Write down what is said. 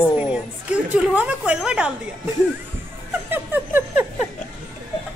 क्यों चूल्हा में कोयलवा डाल दिया।